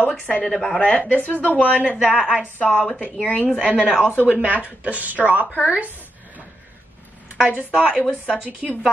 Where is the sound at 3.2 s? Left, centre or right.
Left.